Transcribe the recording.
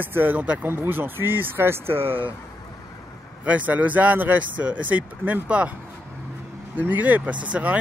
Reste dans ta cambrousse en Suisse, reste à Lausanne, essaye même pas de migrer parce que ça sert à rien.